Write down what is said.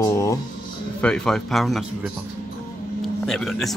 For £35, that's a rip-off. There we got this.